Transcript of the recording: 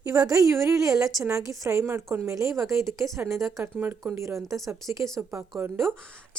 ಇವಾಗ ಈರುಳ್ಳಿ ಎಲ್ಲ ಚೆನ್ನಾಗಿ ಫ್ರೈ ಮಾಡ್ಕೊಂಡ್ಮೇಲೆ ಇವಾಗ ಇದಕ್ಕೆ ಸಣ್ಣದಾಗಿ ಕಟ್ ಮಾಡ್ಕೊಂಡಿರುವಂಥ ಸಬ್ಸಿಗೆ ಸೊಪ್ಪು ಹಾಕ್ಕೊಂಡು.